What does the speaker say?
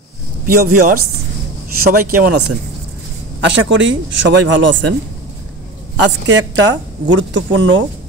প্রিয় ভিউয়ার্স, সবাই কেমন আছেন? আশা করি সবাই ভালো আছেন। আজকে একটা গুরুত্বপূর্ণ